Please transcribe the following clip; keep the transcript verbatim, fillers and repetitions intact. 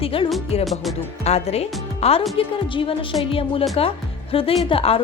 ಗಳು ಇರಬಹುದು. ಆದರೆ ಆರೋಗ್ಯಕರ ಜೀವನ ಶೈಲಿಯ ಮೂಲಕ ಹೃದಯದ ಆರೋಗ್ಯ.